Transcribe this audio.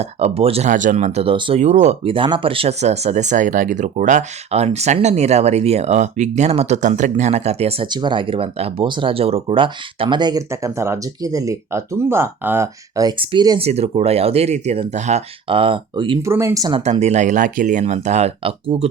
ಭೋಜರಾಜ್ ಅನ್ನುವಂಥದ್ದು. ಸೊ ಇವರು ವಿಧಾನ ಪರಿಷತ್ ಸದಸ್ಯರಾಗಿದ್ದರು ಕೂಡ, ಸಣ್ಣ ನೀರಾವರಿ, ವಿಜ್ಞಾನ ಮತ್ತು ತಂತ್ರಜ್ಞಾನ ಖಾತೆಯ ಸಚಿವರಾಗಿರುವಂತಹ ಬೋಸರಾಜ್ ಅವರು ಕೂಡ ತಮ್ಮದೇ ಆಗಿರ್ತಕ್ಕಂಥ ರಾಜಕೀಯದಲ್ಲಿ ತುಂಬ ಎಕ್ಸ್ಪೀರಿಯನ್ಸ್ ಇದ್ದರೂ ಕೂಡ ಯಾವುದೇ ರೀತಿಯಾದಂತಹ ಇಂಪ್ರೂವ್ಮೆಂಟ್ಸನ್ನು ತಂದಿಲ್ಲ ಇಲಾಖೆಯಲ್ಲಿ ಅನ್ನುವಂತಹ ಕೂಗು.